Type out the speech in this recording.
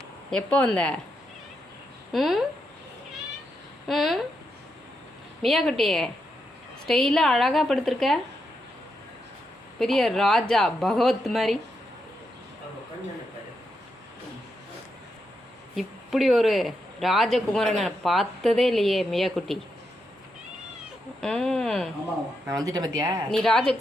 எப்போ வந்த? ம் ம் மியா குட்டி ஸ்டைலாக அழகாக படுத்திருக்க, பெரிய ராஜா பகவத் மாதிரி. இப்படி ஒரு ராஜகுமாரனை பார்த்ததே இல்லையே மியா குட்டி. ம். நான் வந்துட்டேன் பாத்தியா? நீ ராஜ.